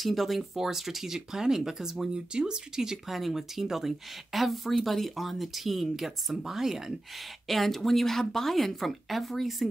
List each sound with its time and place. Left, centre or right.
0.0 s speech: centre
2.3 s speech: right
3.1 s speech: centre
7.4 s speech: centre